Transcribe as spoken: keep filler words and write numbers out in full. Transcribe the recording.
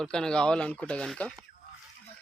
ఎవరికైనా కావాలనుకుంటే కనుక.